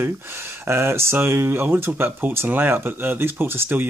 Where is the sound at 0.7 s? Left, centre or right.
Right.